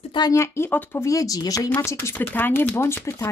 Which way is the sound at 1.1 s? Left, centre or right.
Left.